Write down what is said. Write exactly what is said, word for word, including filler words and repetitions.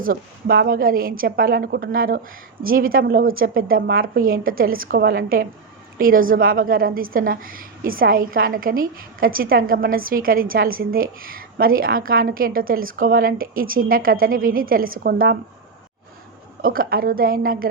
బాబాగారు ఏం చెప్పాలనుకుంటున్నారు, జీవితంలో వచ్చే పెద్ద మార్పు ఏంటో తెలుసుకోవాలంటే ఈరోజు బాబాగారు అందిస్తున్న ఈ సాయి కానుకని ఖచ్చితంగా మనం స్వీకరించాల్సిందే. మరి ఆ కానుక ఏంటో తెలుసుకోవాలంటే ఈ చిన్న కథని విని తెలుసుకుందాం. ఒక అరుదైన.